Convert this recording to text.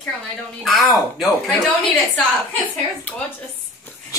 Carolyn, I don't need it. Ow! No, I don't need it. Stop. His hair is gorgeous.